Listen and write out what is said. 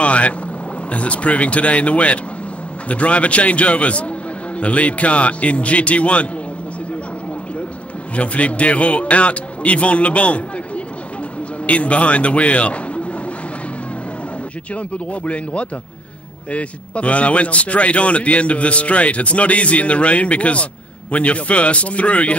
As it's proving today in the wet. The driver changeovers. The lead car in GT1. Jean-Philippe Dayraut out, Yvon Lebon in behind the wheel. Well, I went straight on at the end of the straight. It's not easy in the rain because when you're first through, you